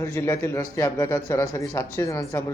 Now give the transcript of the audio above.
जिल्ह्यातील रस्ते अपघातात सरासरी 700 जणांचा मृत्यू.